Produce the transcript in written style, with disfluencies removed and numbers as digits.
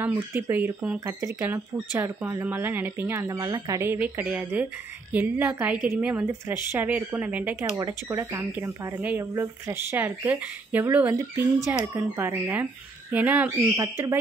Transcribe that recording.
முத்தி போயிருக்கும், கத்திரிக்காய்லாம் பூச்சா இருக்கும், அந்த மாதிரிலாம் நினைப்பீங்க. அந்த மாதிரிலாம் கிடையவே கிடையாது. எல்லா காய்கறியுமே வந்து ஃப்ரெஷ்ஷாகவே இருக்கும். நான் வெண்டைக்காய் உடச்சி கூட காமிக்கிறேன் பாருங்கள், எவ்வளோ ஃப்ரெஷ்ஷாக இருக்குது, எவ்வளோ வந்து பிஞ்சாக இருக்குதுன்னு பாருங்கள். ஏன்னா 10 ரூபாய்க்கு.